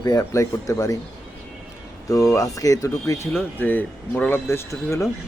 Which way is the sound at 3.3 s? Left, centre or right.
Left.